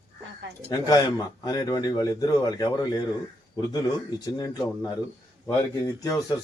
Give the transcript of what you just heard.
వెంకాయమ్మ అనేటువంటి వాళ్ళిద్దరూ, వాళ్ళకి ఎవరు లేరు, వృద్ధులు ఈ చిన్న ఇంట్లో ఉన్నారు. వారికి నిత్యావసర